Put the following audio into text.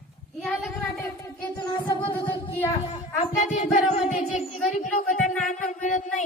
या लघुनाटकातून असा बोध होतो की आपल्या देशभरामध्ये जे गरीब लोक त्यांना अन्न मिळत नाही.